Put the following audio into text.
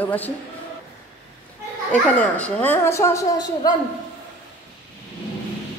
ভালোবাসি। এখানে আসে, হ্যাঁ আসো আসো আসো, রান।